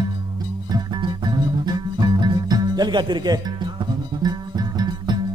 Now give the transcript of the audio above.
Jalika terikɛ.